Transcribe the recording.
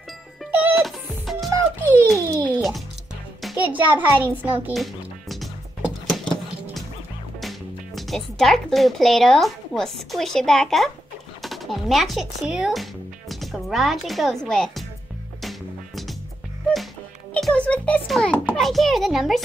It's Smokey! Good job hiding, Smokey. This dark blue Playdoh, we'll squish it back up and match it to the garage it goes with. Boop. It goes with this one right here, the number